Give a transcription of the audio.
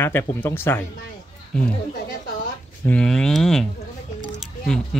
แต่ผมต้องใส่ ไม่ อืม ผมใส่แค่ซอส อืม ผมก็ไม่กินเปรี้ยว อืม